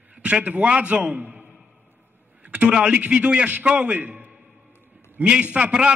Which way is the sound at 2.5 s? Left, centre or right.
Right.